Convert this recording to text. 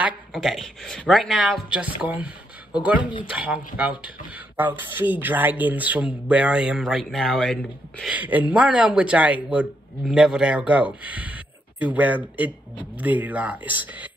Okay, right now, we're going to be talking about three dragons from where I am right now, and one of them which I would never dare go to where it really lies.